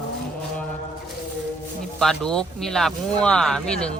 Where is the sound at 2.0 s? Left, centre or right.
Centre.